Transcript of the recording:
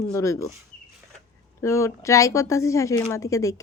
সুন্দর হইব। তো ট্রাই করতেছি শাশুড়ি মা থেকে দেখে।